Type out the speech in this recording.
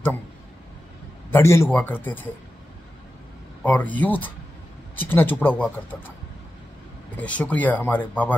एकदम दड़ियल हुआ करते थे और यूथ चिकना चुपड़ा हुआ करता था। लेकिन शुक्रिया हमारे बाबा।